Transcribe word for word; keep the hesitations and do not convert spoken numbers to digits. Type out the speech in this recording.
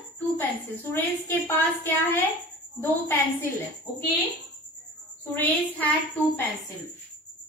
Two pencil. Suresh के पास क्या है? दो पेंसिल है। Okay, Suresh had two pencil.